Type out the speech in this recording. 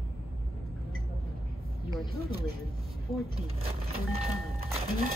Your total is 14.45.